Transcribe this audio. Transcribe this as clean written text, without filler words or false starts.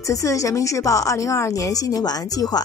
此次人民日报2022年新年晚安计划。